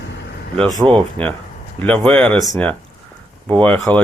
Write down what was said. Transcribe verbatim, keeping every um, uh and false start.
Для жовтня, для вересня. Буває холодніше.